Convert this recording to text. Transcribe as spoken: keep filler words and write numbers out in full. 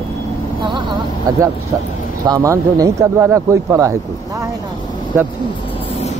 अच्छा, सामान तो नहीं का द्वारा कोई पड़ा है कोई? ना है ना। सब ठीक।